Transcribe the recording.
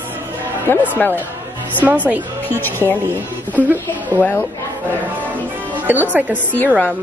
Let me smell it. It smells like peach candy. Well, it looks like a serum.